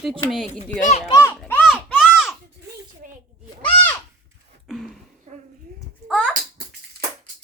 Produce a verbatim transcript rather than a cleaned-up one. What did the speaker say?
İçmeye gidiyor herhalde. Sütünü içmeye gidiyor. Hop.